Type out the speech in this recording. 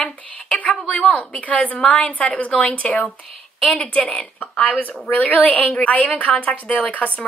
It probably won't because mine said it was going to, and it didn't. I was really, really angry. I even contacted their like customer